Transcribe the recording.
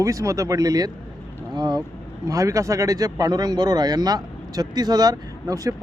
24 मतं पडलेली आहेत. महाविकास आघाडीचे पांडुरंग बरोरा यांना 36,900.